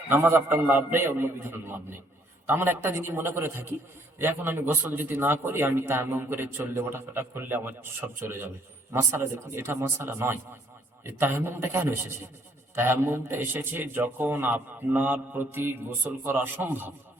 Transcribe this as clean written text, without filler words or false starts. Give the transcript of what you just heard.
নামাজ আপনার মাপ নেই, অন্য বিধান মাপ নেই। তা আমরা একটা জিনিস মনে করে থাকি যে এখন আমি গোসল যদি না করি, আমি তায়াম্মুম করে চললে, ওটা ফোটা করলে আমার সব চলে যাবে। মাসালা দেখুন, এটা মাসালা নয়। তায়াম্মুমটা কেন এসেছে? তায়াম্মুমটা এসেছে যখন আপনার প্রতি গোসল করা অসম্ভব।